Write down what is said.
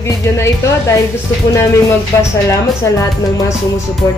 Video na ito dahil gusto po namin magpasalamat sa lahat ng mga sumusuporta.